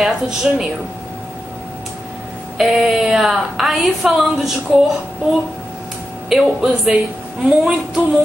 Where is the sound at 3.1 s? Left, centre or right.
Centre.